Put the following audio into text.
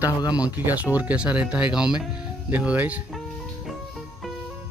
होगा मंकी का शोर कैसा रहता है गांव में। देखो गाइस।